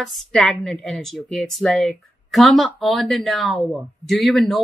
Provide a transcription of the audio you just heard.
Stagnant energy, okay? It's like, come on now. Do you even know